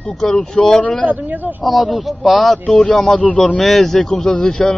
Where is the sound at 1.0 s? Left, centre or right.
Right.